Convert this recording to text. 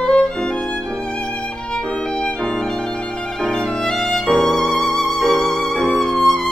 (no speech)